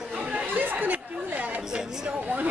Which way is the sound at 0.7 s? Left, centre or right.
Right.